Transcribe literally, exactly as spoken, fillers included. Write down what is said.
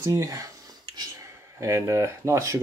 And uh, nice sugar.